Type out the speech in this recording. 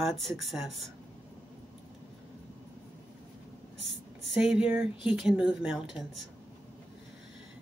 God's success. Savior, He can move mountains.